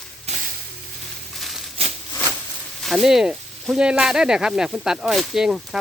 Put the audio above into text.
อันนี้ผู้ใหญ่ละได้เนี่ยครับเนี่ยเพิ่นตัดอ้อยเก่งครับ